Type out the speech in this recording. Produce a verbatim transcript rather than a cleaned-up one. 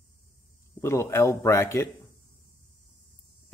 Little L bracket.